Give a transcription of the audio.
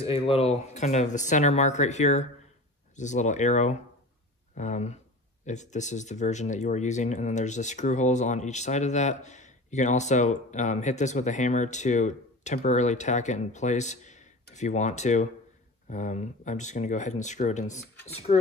A little kind of the center mark right here, this little arrow, if this is the version that you are using, and then there's the screw holes on each side of that. You can also hit this with a hammer to temporarily tack it in place if you want to. I'm just going to go ahead and screw it in.